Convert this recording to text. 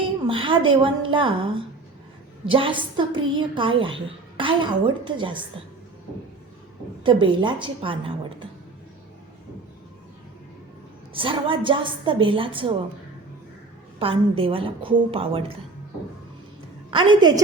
महादेवांना जास्त प्रिय काय आहे, काय आवडतं जास्त? तर बेलाचे पान आवडतं. सर्वात जास्त बेलाचं पान देवाला खूप आवडतं. आणि त्याच्या